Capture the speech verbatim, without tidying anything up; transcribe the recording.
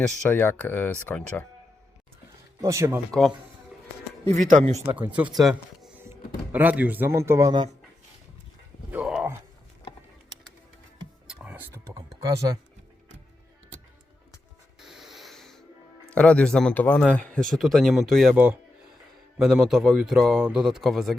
Jeszcze jak e, skończę. No siemanko. I witam już na końcówce. Radio już zamontowana. O. Teraz tu pokażę. Radio już zamontowane. Jeszcze tutaj nie montuję, bo będę montował jutro dodatkowe zegarki.